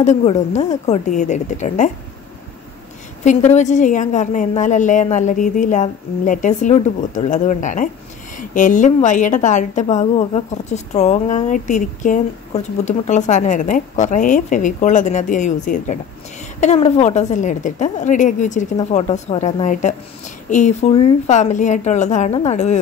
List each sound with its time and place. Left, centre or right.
0.0 s a woman's voice: left
3.3 s a woman's voice: left